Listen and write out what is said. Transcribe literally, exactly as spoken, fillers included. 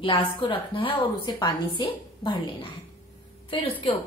Glass को रखना है और उसे पानी से भर लेना है। फिर उसके ऊपर।